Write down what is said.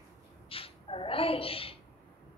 All right.